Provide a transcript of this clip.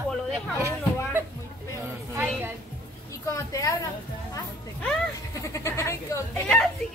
Lo deja uno, va. Ay, y cuando te hablan, Así.